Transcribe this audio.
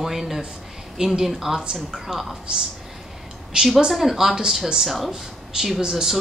Of Indian arts and crafts. She wasn't an artist herself. She was a